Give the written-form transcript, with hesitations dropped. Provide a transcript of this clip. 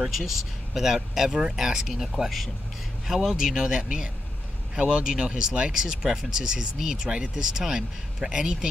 Purchase without ever asking a question. How well do you know that man? How well do you know his likes, his preferences, his needs right at this time for anything?